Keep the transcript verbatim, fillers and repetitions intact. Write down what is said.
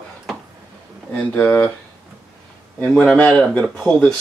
And, uh, and when I'm at it, I'm gonna pull this.